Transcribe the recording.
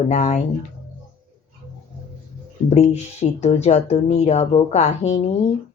নাই। বিস্মিত যত নীরব কাহিনী।